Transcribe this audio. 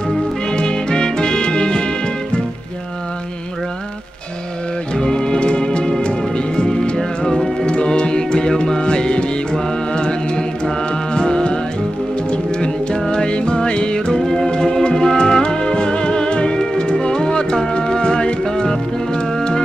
ยังรักเธออยู่ เดียวกลมเกลียวไม่มีวันคลาย ชื่นใจไม่รู้หายขอตายกับเธอ